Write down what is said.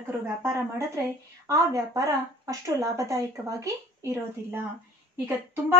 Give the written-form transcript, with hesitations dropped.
ವ್ಯಾಪಾರ ಮಾಡಿದ್ರೆ ಆ ವ್ಯಾಪಾರ ಅಷ್ಟು ಲಾಭದಾಯಕವಾಗಿ ಇರೋದಿಲ್ಲ. ಈಗ ತುಂಬ.